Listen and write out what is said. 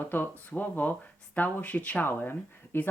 To słowo stało się ciałem i